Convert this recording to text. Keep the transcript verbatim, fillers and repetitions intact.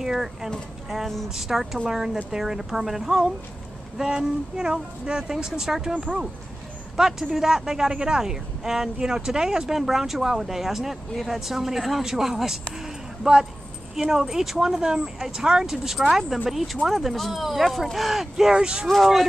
Here and, and start to learn that they're in a permanent home, then, you know, the things can start to improve. But to do that, they gotta get out of here. And, you know, today has been Brown Chihuahua Day, hasn't it? We've had so many brown Chihuahuas. But, you know, each one of them, it's hard to describe them, but each one of them is oh. different. There's Schroeder.